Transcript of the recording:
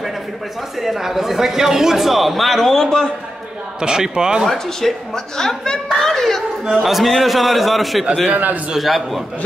Perna fina parece uma sereia na água. Esse aqui é o Hudson, ó. Maromba. Tá shapeado. Forte shape, mas... Ave Maria! As meninas já analisaram o shape dele. As meninas analisou já, pô.